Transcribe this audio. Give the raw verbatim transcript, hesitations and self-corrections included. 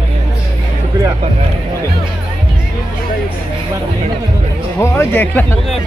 शुक्रिया। हो देखना।